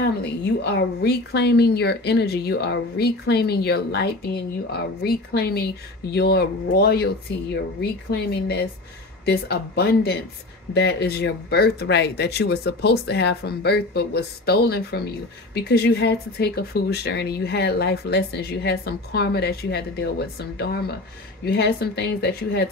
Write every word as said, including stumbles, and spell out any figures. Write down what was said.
You are reclaiming your energy. You are reclaiming your light being. You are reclaiming your royalty. You're reclaiming this, this abundance that is your birthright that you were supposed to have from birth but was stolen from you because you had to take a fool's journey. You had life lessons. You had some karma that you had to deal with, some dharma. You had some things that you had